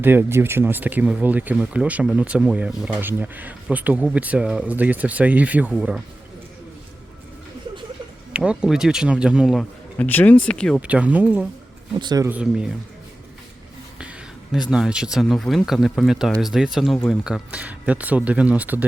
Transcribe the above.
Де дівчина з такими великими кльошами, ну це моє враження. Просто губиться, здається, вся її фігура. А коли дівчина вдягнула джинсики, обтягнула, ну це я розумію. Не знаю, чи це новинка, не пам'ятаю, здається, новинка. 599.